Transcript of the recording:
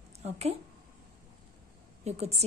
Okay, you could see.